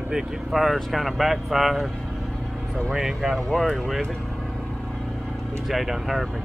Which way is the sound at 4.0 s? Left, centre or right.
Centre.